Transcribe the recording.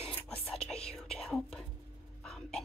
Was such a huge help. Um, and